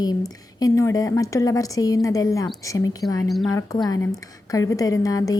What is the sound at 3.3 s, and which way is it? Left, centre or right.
Speech, centre.